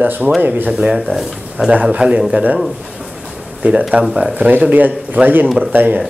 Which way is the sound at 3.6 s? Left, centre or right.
Right.